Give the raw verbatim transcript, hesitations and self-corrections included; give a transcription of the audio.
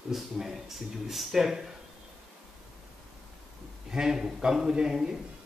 उसमें से जो स्टेप हैं वो कम हो जाएंगे।